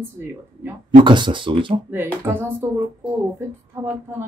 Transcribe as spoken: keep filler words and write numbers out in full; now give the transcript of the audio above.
선수들이거든요. 유카 사소, 그죠? 네, 유카 사소도 그렇고 뭐 패티 타바타나.